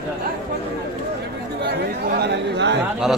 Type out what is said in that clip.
ভালো।